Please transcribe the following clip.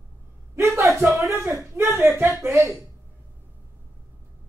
Nɛgbɛ tsɔmɔ nɛ ve kɛ kpee.